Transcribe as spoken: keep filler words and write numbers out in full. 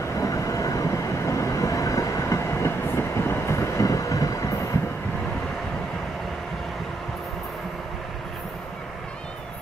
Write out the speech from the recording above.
(no speech)